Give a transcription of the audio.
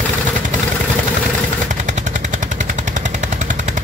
(no speech)